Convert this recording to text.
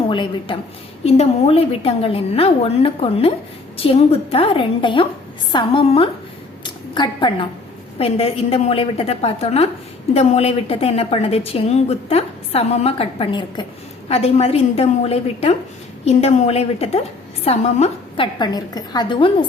மூலைவிட்டம். இந்த மூலைவிட்டங்கள் என்ன, ஒன்றுக்கு ஒன்று செங்குத்தா ரெண்டையும் சமமாக கட் பண்ணும். இப்போ இந்த மூலைவிட்டத்தை பார்த்தோன்னா இந்த மூலைவிட்டத்தை என்ன பண்ணுது, செங்குத்தா சமமாக கட் பண்ணியிருக்கு. அதே மாதிரி இந்த மூலைவிட்டம் இந்த மூலைவிட்டத்தை சமமாக கட் பண்ணியிருக்கு. அதுவும் இந்த